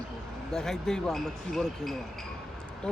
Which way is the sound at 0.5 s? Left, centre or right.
Centre.